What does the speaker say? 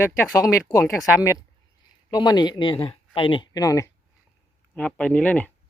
ลิกจัก2 เมตรกว้างจัก3 เมตร ลงมานี่นี่นะไปนี่พี่น้องนี่ นะครับไปนี่เลยนี่